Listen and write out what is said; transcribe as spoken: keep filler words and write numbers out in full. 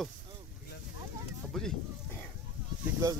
अब्बू जी एक गिलास।